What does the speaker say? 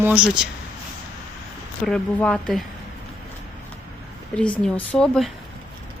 Можуть перебувати різні особи.